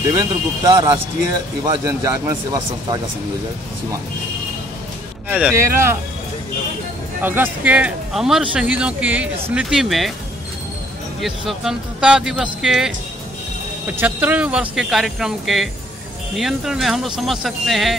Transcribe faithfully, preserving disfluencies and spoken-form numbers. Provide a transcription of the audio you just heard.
देवेंद्र गुप्ता, राष्ट्रीय युवा जन जागरण सेवा संस्था का संयोजक, सिवान। तेरह अगस्त के अमर शहीदों की स्मृति में ये स्वतंत्रता दिवस के पचहत्तरवें वर्ष के कार्यक्रम के नियंत्रण में हम लोग समझ सकते हैं।